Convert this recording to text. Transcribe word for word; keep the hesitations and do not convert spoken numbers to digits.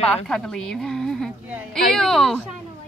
Back, I believe. Ew!